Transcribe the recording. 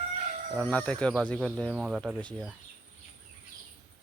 রান্না থেকে বাজি করলে মজাটা বেশি হয়।